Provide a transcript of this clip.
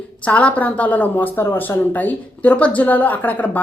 చాలా ప్రాంతాలలో మోస్తరు వర్షాలు ఉంటాయి. తిరుపతి జిల్లాలో అక్కడక్కడ.